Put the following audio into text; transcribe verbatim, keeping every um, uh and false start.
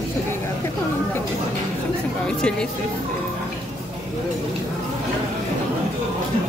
저기가 페퍼민트 무슨 소스인가, 젤리 소스.